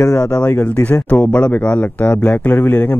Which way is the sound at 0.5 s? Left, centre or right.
Left.